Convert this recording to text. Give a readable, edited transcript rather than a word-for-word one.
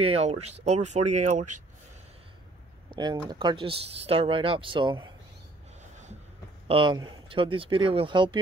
Hours, over 48 hours, and the car just start right up. So hope this video will help you.